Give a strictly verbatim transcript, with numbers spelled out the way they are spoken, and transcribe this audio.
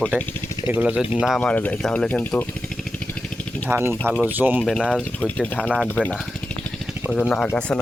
ফোটে, এগুলো যদি না মারা যায় তাহলে কিন্তু ধান ভালো জমবে না, হইতে ধান আটবে না। ওই জন্য আগাছা।